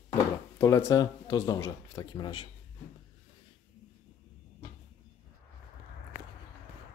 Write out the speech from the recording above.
Dobra, to lecę, to zdążę w takim razie.